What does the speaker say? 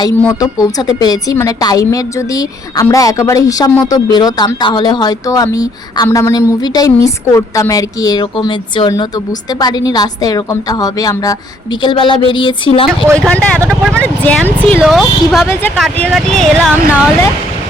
Time মতো পৌঁছাতে পেরেছি। মানে টাইমের যদি আমরা একেবারে হিসাব মতো বেরোতাম তাহলে হয়তো আমরা মানে মুভিটাই মিস করতাম আর কি, এরকমের জন্য। তো বুঝতে পারিনি রাস্তায় এরকমটা হবে। আমরা বিকেলবেলা বেরিয়েছিলাম, ওইখানটা এতটা পরিমাণে জ্যাম ছিল, কিভাবে যে কাটিয়ে কাটিয়ে এলাম, নাহলে।